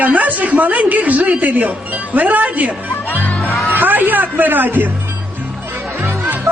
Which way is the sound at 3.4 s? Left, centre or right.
Right.